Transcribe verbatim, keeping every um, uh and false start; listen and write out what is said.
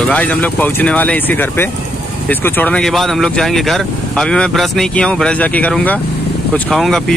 तो गाइस हम लोग पहुंचने वाले हैं इसके घर पे। इसको छोड़ने के बाद हम लोग जाएंगे घर। अभी मैं ब्रश नहीं किया हूँ, ब्रश जाके करूंगा, कुछ खाऊंगा पी।